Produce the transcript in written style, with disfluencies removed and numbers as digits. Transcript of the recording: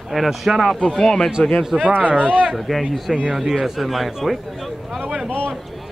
And a shutout performance against the Friars, a game you seen here on DSN last week.